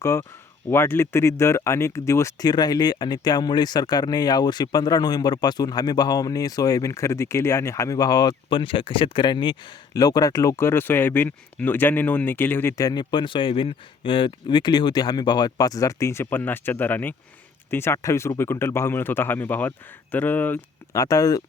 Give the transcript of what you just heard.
वाढले तरी दर अनेक दिवस स्थिर राहिले आणि त्यामुळे सरकारने यावर्षी 15 नोव्हेंबरपासून हमीभावाने सोयाबीन खरेदी केली आणि हमीभावात पण शेतकऱ्यांनी लवकरात लवकर सोयाबीन ज्यांनी नोंदणी केली होती त्यांनी पण सोयाबीन विकली होती हमीभावात 5350च्या दराने. 328 रुपये क्विंटल भाव मिळत होता हमीभावात. तर आता.